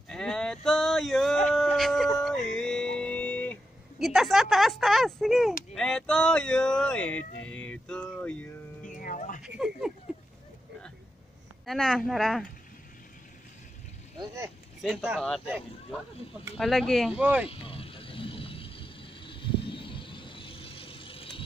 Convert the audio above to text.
Eto yo. Gitas, taas, taas. Sige. Eto yo, eto yo. Nana, nara. Sento ka ate ang video. O lagi. Boy.